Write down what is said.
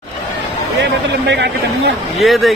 ये मैं तो लंबाई काट के चलूंगा। ये देख।